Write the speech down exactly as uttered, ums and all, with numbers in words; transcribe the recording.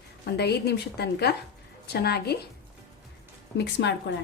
ಒಂದು ಐದು ನಿಮಿಷದ ತನಕ ಚೆನ್ನಾಗಿ ಮಿಕ್ಸ್ ಮಾಡ್ಕೊಳ್ಳೋಣ.